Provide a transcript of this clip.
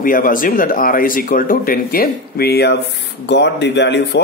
We have assumed that Ri is equal to 10K. We have got the value for